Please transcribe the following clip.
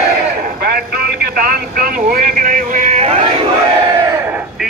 Petrol के दाम कम हुए कि नहीं हुए?